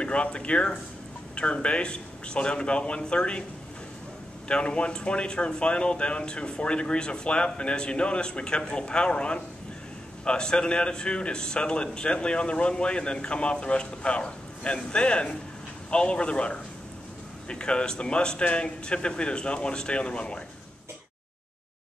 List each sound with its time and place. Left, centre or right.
0.0 s speech: left
4.5 s speech: left